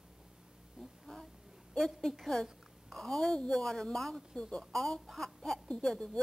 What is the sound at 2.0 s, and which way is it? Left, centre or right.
A woman's voice, centre.